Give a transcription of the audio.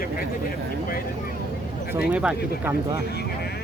ส่งในบ้านกิจกรรมตัว